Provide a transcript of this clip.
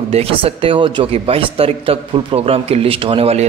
देख ही सकते हो, जो कि 22 तारीख तक फुल प्रोग्राम की लिस्ट होने वाली है।